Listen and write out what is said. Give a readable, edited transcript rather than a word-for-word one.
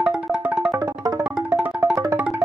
(no speech)